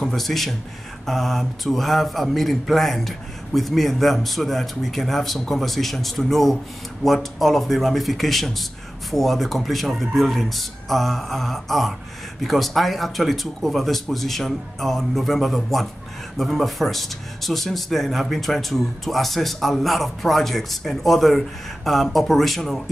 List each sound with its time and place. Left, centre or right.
0.0 s speech: centre